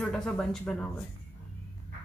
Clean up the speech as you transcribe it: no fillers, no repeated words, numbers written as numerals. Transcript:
छोटा सा बंच बना हुआ है।